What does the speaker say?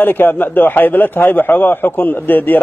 Waxay la tahay xoogaa xukun.